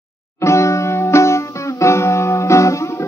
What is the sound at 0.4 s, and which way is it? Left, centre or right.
Music, left.